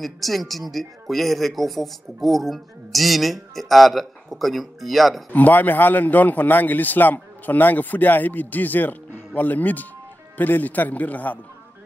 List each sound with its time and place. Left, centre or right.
0.0 s speech: centre
5.3 s a man's voice: left